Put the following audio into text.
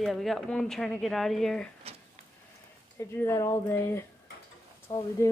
Yeah, we got one trying to get out of here. They do that all day. That's all they do.